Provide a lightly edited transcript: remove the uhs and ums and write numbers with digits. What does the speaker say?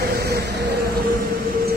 (no speech)